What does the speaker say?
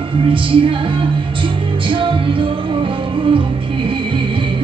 지나 충청도.